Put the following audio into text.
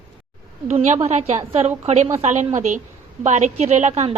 दुनियाभराच्या सर्व खडे मसाल्यांमध्ये बारीक चिरलेला कांदा.